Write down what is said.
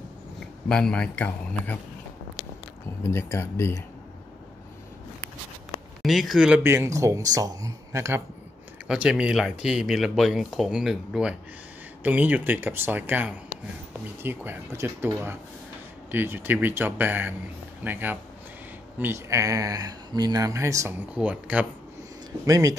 บ้านไม้เก่านะครับ บรรยากาศดี นี่คือระเบียงโขง2นะครับ ก็จะมีหลายที่มีระเบียงโขง1ด้วย ตรงนี้อยู่ติดกับซอย9มีที่แขวนผ้าเช็ดตัว ที่อยู่ทีวีจอแบนนะครับ มีแอร์มีน้ำให้2ขวดครับ ไม่มี